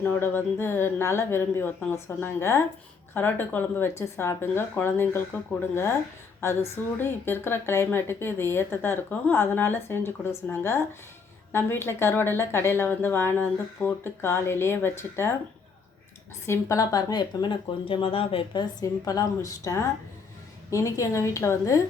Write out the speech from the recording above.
என்னோடய வந்து நல விரும்பி ஒருத்தவங்க சொன்னாங்க, கருவாட்டு குழம்பு வச்சு சாப்பிடுங்க, குழந்தைங்களுக்கும் கொடுங்க, அது சூடு, இப்போ இருக்கிற கிளைமேட்டுக்கு இது ஏற்றதாக இருக்கும், அதனால் செஞ்சு கொடுக்க சொன்னாங்க. நம்ம வீட்டில் கருவாடெல்லாம் கடையில் வந்து வாங்கிட்டு வந்து போட்டு காலையிலேயே வச்சுட்டேன். சிம்பிளாக பாருங்கள், எப்போவுமே நான் கொஞ்சமாக தான் வைப்பேன், சிம்பிளாக முடிச்சிட்டேன். இன்றைக்கி எங்கள் வீட்டில் வந்து.